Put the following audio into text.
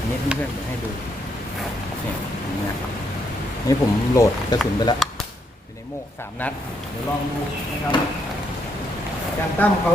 อันนี้เพื่อนๆเดี๋ยวให้ดู เนี่ยอย่างเงี้ย นี่ผมโหลดกระสุนไปแล้ว อยู่ในโม่3 นัด เดี๋ยวลองดูนะครับ อาจารย์ตั้มเขา